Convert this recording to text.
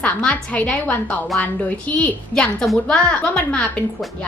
สามารถใช้ได้วันต่อวันโดยที่อย่างสมมุติว่ามันมาเป็นขวดใหญ่